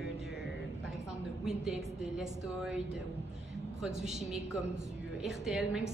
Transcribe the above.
Par exemple de Windex, de Lestoil, ou produits chimiques comme du Hertel, même.